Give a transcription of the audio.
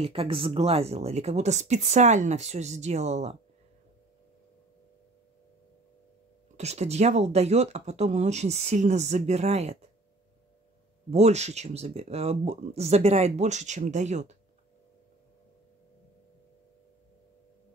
Или как сглазила, или как будто специально все сделала. То, что дьявол дает, а потом он очень сильно забирает. Больше, чем забирает больше, чем дает.